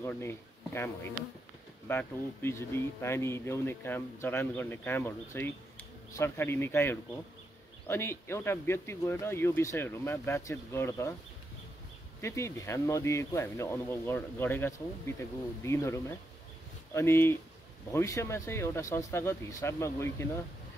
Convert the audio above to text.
गर्ने काम होइन। बाटो, बिजुली, पानी ल्याउने काम, जडान गर्ने कामहरू चाहिँ सरकारी निकायहरूको। अनि एउटा व्यक्ति गएर यो विषयहरूमा बातचित गर्दा त्यति ध्यान नदिएको हामीले अनुभव गरेका छौँ बितेको दिनहरूमा। अनि भविष्यमा चाहिँ एउटा संस्थागत हिसाबमा गइकन।